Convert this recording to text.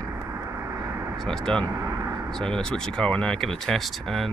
So that's done. So I'm going to switch the car on now, give it a test, and